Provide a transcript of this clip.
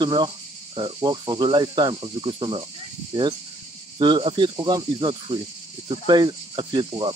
Works for the lifetime of the customer. Yes, the affiliate program is not free. It's a paid affiliate program.